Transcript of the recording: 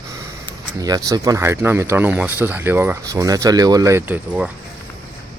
आणि याचं पण हाईट ना मित्रांनो मस्त झाले बघा, सोन्याच्या लेवलला येतोय तो बघा.